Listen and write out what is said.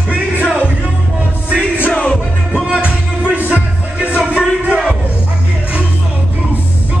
Beto, you don't wanna see Joe. When the bar taking free shots like it's a free throw. I get loose on goose. Go.